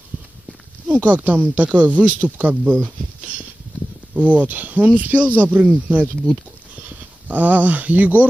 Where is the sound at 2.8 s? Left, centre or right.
Right.